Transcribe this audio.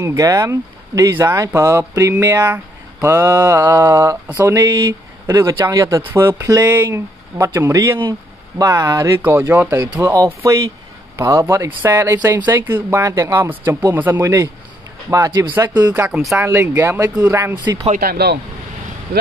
Game design ប្រើ Premiere ប្រើ Sony ឬក៏ចង់យកទៅធ្វើភ្លេងបទចម្រៀងបាទឬក៏យកទៅធ្វើ Office ប្រើ Word Excel អីផ្សេងផ្សេងគឺបានទាំងអស់ចំពោះម៉ាស៊ីនមួយនេះបាទជាពិសេសគឺការកំសាន្តលេងហ្គេមអីគឺ run C point តែម្ដង។